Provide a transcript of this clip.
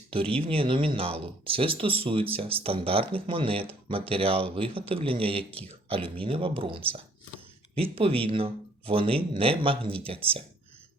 Дорівнює номіналу. Це стосується стандартних монет, матеріал виготовлення яких алюмінієва бронза. Відповідно, вони не магнітяться.